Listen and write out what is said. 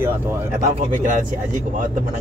Atau Eta pemikiran si Aji kumaha teu.